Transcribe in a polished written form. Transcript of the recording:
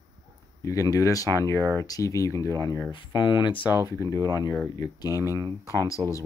You can do this on your TV, you can do it on your phone itself, you can do it on your gaming console as